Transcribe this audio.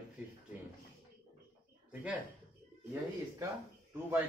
15, ठीक है। यही इसका 2 बाई।